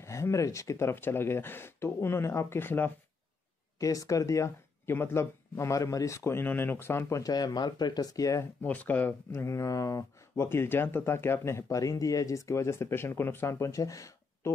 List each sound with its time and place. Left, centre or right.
0.0 s speech: left
3.8 s speech: left
4.8 s speech: left
8.6 s speech: centre
9.4 s speech: left